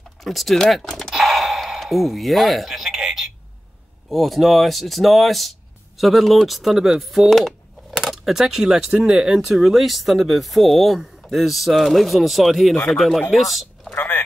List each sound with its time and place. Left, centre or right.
0.2 s speech: centre
1.1 s a sound: centre
4.1 s speech: centre
13.9 s vehicle: left